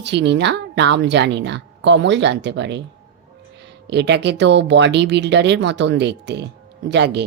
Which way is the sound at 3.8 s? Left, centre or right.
Right.